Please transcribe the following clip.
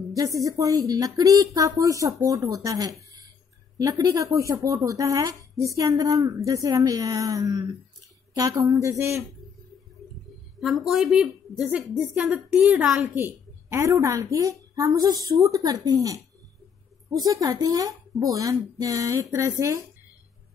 जैसे कोई लकड़ी का कोई सपोर्ट होता है, लकड़ी का कोई सपोर्ट होता है जिसके अंदर हम जैसे हम क्या कहूँ, जैसे हम कोई भी जैसे जिसके अंदर तीर डाल के, एरो डाल के हम उसे शूट करते हैं, उसे कहते हैं बो। एक तरह से।